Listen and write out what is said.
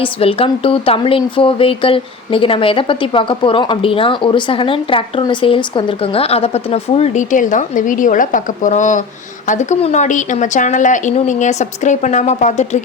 Welcome to Tamil Info Vehicle. இன்றைக்கி நம்ம எதை பற்றி பார்க்க போகிறோம் அப்படின்னா, ஒரு second hand tractor ஒன்று சேல்ஸ்க்கு வந்திருக்குங்க. அதை பற்றின ஃபுல் டீட்டெயில் தான் இந்த வீடியோவில் பார்க்க போகிறோம். அதுக்கு முன்னாடி நம்ம சேனலை இன்னும் நீங்கள் சப்ஸ்கிரைப் பண்ணாமல் பார்த்துட்டு.